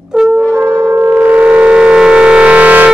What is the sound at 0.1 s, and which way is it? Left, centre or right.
Brass instrument, centre.